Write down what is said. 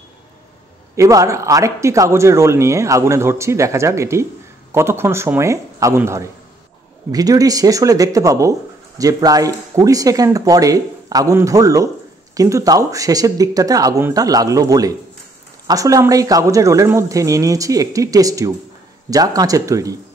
এবার আরেকটি কাগজের রোল নিয়ে আগুনে ধরছি, দেখা যাক এটি কতক্ষণ সময়ে আগুন ধরে। ভিডিওটি শেষ হলে দেখতে পাবো যে প্রায় 20 সেকেন্ড পরে আগুন ধরলো, কিন্তু তাও শেষের দিকটাতে আগুনটা লাগলো বলে। আসলে আমরা এই কাগজের রোলের মধ্যে নিয়ে নিয়েছি একটি টেস্ট টিউব, যা কাঁচের তৈরি।